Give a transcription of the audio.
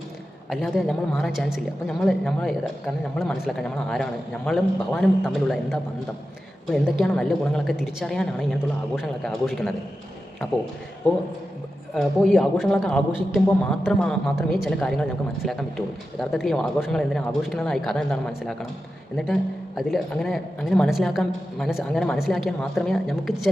അല്ലാതെ നമ്മൾ മാറാൻ ചാൻസ് ഇല്ല. അപ്പം നമ്മൾ കാരണം നമ്മൾ മനസ്സിലാക്കാൻ നമ്മൾ ആരാണ്, നമ്മളും ഭഗവാനും തമ്മിലുള്ള എന്താ ബന്ധം, അപ്പോൾ എന്തൊക്കെയാണ് നല്ല ഗുണങ്ങളൊക്കെ തിരിച്ചറിയാനാണ് ഇങ്ങനത്തുള്ള ആഘോഷങ്ങളൊക്കെ ആഘോഷിക്കുന്നത്. അപ്പോൾ ഈ ആഘോഷങ്ങളൊക്കെ ആഘോഷിക്കുമ്പോൾ മാത്രമേ ചില കാര്യങ്ങൾ നമുക്ക് മനസ്സിലാക്കാൻ പറ്റുള്ളൂ. യഥാർത്ഥത്തിൽ ഈ ആഘോഷങ്ങൾ എന്തിനാണ് ആഘോഷിക്കുന്നതായി കഥ എന്താണെന്ന് മനസ്സിലാക്കണം. എന്നിട്ട് അതിൽ അങ്ങനെ അങ്ങനെ മനസ്സിലാക്കിയാൽ മാത്രമേ നമുക്ക്.